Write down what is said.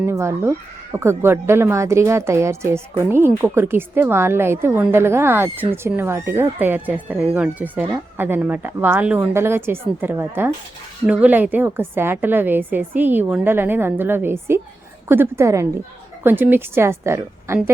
వాళ్ళు ఒక గొడ్డల మాదిరిగా తయారు చేసుకొని ఇంకొకరికి ఇస్తే వాళ్ళు అయితే ఉండలుగా చిన్న చిన్న వాటిగా తయారు చేస్తారు. ఇదిగోండి చూసారా, అదనమాట. వాళ్ళు ఉండలుగా చేసిన తర్వాత నువ్వులైతే ఒక శాటలో వేసేసి ఈ ఉండలు అనేది అందులో వేసి కుదుపుతారండి. కొంచెం మిక్స్ చేస్తారు అంతే.